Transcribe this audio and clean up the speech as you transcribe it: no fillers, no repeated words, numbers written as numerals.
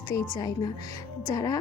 চায় না। যারা।